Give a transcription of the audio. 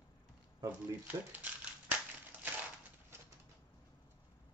of Leipsic.